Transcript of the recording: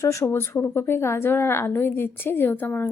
সবুজ ফুলকপি, গাজর আর আলুই দিচ্ছি, যেহেতু আমার।